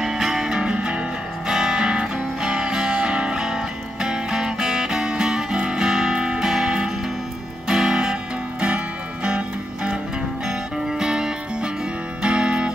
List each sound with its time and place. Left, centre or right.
0.0 s music: centre
10.9 s music: centre